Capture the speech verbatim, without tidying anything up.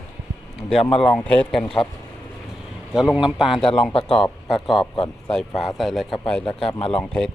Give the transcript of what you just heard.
เดี๋ยวมาลอง test กันครับ เดี๋ยวลุงน้ำตาลจะลองประกอบประกอบก่อนใส่ฝาใส่อะไรเข้าไปแล้วก็มาลอง test.